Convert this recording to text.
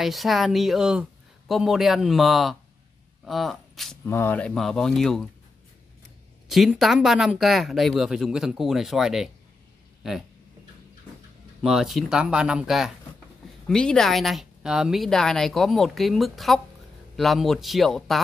Sanyo có model M lại M bao nhiêu? 9835K. Đây vừa phải dùng cái thằng cu này xoay để. Đây. M9835K. Mỹ đài này, Mỹ đài này có một cái mức thóc là 1.800.000.